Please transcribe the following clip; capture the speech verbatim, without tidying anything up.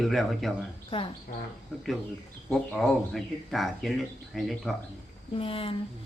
แล้วเขาเจ้าว่า ค่ะ ครับ เขาเจ้ากบเอาให้ติดตาเขียนเลยให้ได้เถาะ แม่น